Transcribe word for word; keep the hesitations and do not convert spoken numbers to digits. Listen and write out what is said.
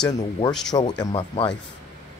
In the worst trouble in my life.